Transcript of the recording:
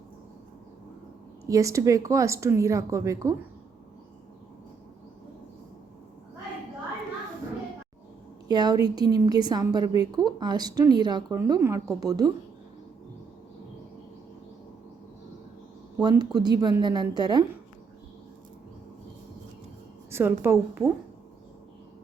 ಎಷ್ಟು ಬೇಕೋ ಅಷ್ಟು ನೀರು ಹಾಕ್ಕೋಬೇಕು. ಯಾವ ರೀತಿ ನಿಮಗೆ ಸಾಂಬಾರು ಬೇಕು ಅಷ್ಟು ನೀರು ಹಾಕ್ಕೊಂಡು ಮಾಡ್ಕೋಬೋದು. ಒಂದು ಕುದಿ ಬಂದ ನಂತರ ಸ್ವಲ್ಪ ಉಪ್ಪು.